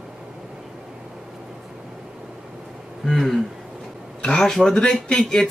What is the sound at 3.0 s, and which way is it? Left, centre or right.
Speech, centre.